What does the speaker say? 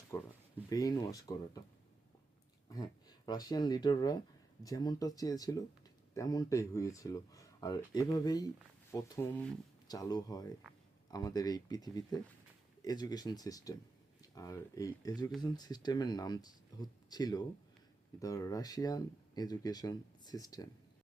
করা, brain wash করাটা। হ্যাঁ, রাশিয়ান লিডাররা যেমনটা চেয়েছিল ঠিক তেমনটাই হয়েছিল। আর এভাবেই প্রথম চালু হয় আমাদের এই পৃথিবীতে এডুকেশন সিস্টেম। আর এই এডুকেশন সিস্টেমের নাম হচ্ছিল the Russian education system.